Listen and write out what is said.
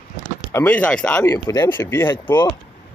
А ми зараз з Амією будемо ще бігати по.